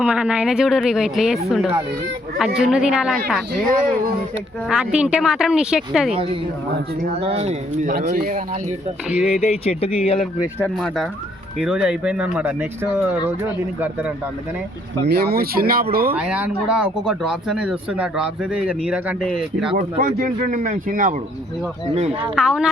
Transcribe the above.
మా నాయన చూడు ఇగో ఇట్లా చేస్తుండు. ఆ జున్ను తినాలంట, అది తింటే మాత్రం నిశక్తది. ఇదైతే ఈ చెట్టుకి ఇవాళ రెస్ట్ అనమాట. ఈ రోజు అయిపోయింది అనమాట. నెక్స్ట్ రోజు దీనికి కడతారంట. అందుకనే మేము చిన్నప్పుడు అయినా కూడా ఒక్కొక్క డ్రాప్స్ అనేది వస్తుంది. ఆ డ్రాప్స్ అయితే ఇక నీరకంటే కిరాకు కొట్టుకొని తింటుండే మేము చిన్నప్పుడు మేము. అవునా?